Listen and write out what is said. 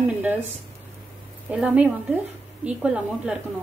Minerals எல்லாமே வந்து equal அமௌண்ட்டில் இருக்கணும்.